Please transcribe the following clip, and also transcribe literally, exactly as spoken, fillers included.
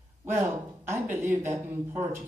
Well, I believe that in Portuguese.